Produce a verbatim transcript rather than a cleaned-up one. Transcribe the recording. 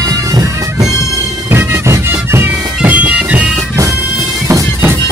(no speech)